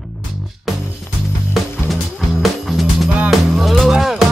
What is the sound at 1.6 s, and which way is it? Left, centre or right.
Music, centre.